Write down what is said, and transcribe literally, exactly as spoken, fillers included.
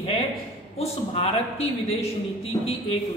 है, उस भारत की विदेश नीति की एक।